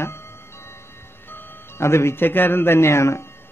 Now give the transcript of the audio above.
അത് പിച്ചക്കാരൻ തന്നെയാണ്.